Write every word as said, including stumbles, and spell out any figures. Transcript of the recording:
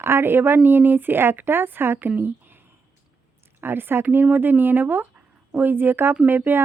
আর এবার নিয়ে নিয়েছি একটা ছাঁকনি, আর ছাঁকনির মধ্যে নিয়ে নেব ওই যে কাপ মেপে।